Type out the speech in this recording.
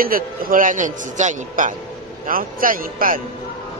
的荷兰人只占一半，然后占一半。